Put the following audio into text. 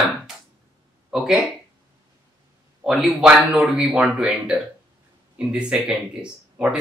Okay, only one node we want to enter in the second case. What is